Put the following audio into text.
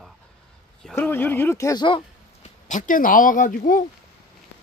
그리고 이렇게 해서 밖에 나와가지고.